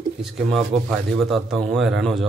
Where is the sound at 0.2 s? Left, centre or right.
Centre.